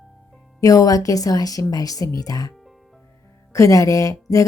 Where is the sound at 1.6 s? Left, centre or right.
Left.